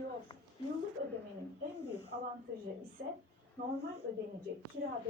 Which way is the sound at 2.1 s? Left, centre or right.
Right.